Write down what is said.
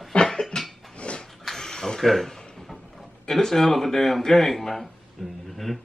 Okay. And it's a hell of a damn game, man. Mm-hmm.